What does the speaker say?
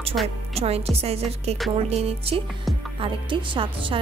6 ইঞ্চি সাইজের cake mould নিয়ে নিচ্ছি, আর একটি 7.5।